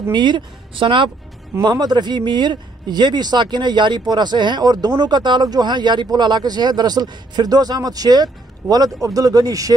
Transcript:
मीर सनाब मोहम्मद रफ़ी मीर, ये भी साकिन यारीपोरा से हैं और दोनों का ताल्लुक जो है यारीपोरा इलाके से है। दरअसल फिरदौस अहमद शेख वलद अब्दुल गनी शेख।